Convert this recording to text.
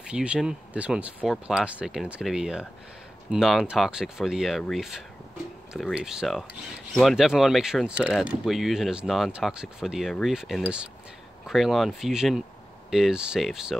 Fusion. This one's for plastic, and it's going to be non-toxic for the reef. So you definitely want to make sure that what you're using is non-toxic for the reef, and this Kryolan Fusion is safe. So